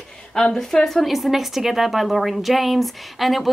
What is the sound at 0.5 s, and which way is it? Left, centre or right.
Speech, centre.